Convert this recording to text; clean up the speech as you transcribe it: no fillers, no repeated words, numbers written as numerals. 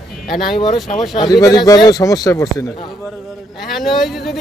এখন আমি বড় সমস্যা, পারিবারিকভাবে সমস্যায় পড়ছি না। এখন ওই যে যদি।